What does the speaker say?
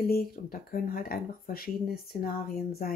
Und da können halt einfach verschiedene Szenarien sein.